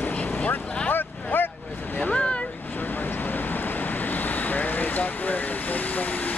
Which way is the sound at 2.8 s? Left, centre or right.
Left.